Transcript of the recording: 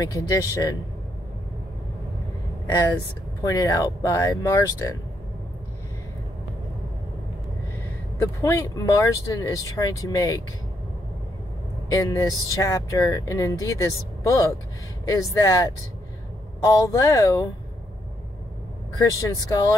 Condition, as pointed out by Marsden. The point Marsden is trying to make in this chapter, and indeed this book, is that although Christian